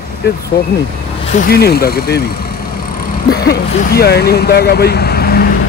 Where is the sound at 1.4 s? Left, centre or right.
Left.